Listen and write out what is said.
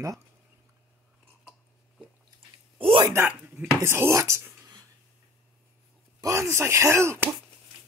Oh, that is hot! Burns like hell!